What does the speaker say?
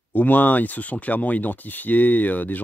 Au moins, ils se sont clairement identifiés des gens.